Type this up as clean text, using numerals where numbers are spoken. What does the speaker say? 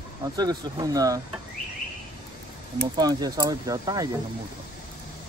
啊，这个时候呢，我们放一些稍微比较大一点的木头。